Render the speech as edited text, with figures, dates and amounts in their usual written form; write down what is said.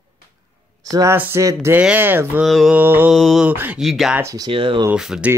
So I said, devil, you got yourself a deal.